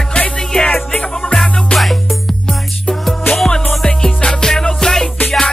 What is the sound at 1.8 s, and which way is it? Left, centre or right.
Music, centre.